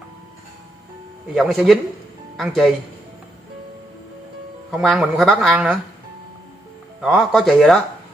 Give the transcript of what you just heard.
Hy vọng nó sẽ dính, ăn chì. Không ăn mình cũng phải bắt nó ăn nữa. Đó, có chì rồi đó.